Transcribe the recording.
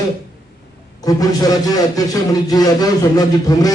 खोपोली शहराचे अध्यक्ष मनीषजी यादव, सोमनाथजी ठोंबरे.